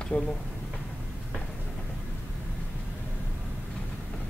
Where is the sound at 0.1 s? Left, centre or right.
Left.